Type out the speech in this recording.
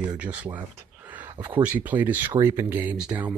Just left. Of course, he played his scraping games down the